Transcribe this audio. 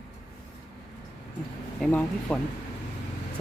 ไปมองพี่ฝน